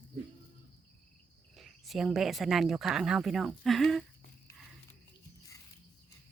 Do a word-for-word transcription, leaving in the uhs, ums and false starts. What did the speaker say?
เสียงเบะสนั่นอยู่ข้างเฮาพี่น้อง